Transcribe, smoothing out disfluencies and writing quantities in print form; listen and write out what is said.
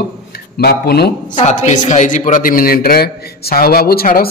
Bapunu 7 piece ଖାଇଛି ପୁରା 2 ମିନିଟ୍ରେ। ସାହୁ ବାବୁ ଛାଡ଼।